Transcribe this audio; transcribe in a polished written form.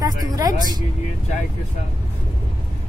सूरज। चाय के साथ।